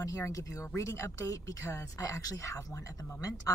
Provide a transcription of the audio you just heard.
On here and give you a reading update because I actually have one at the moment.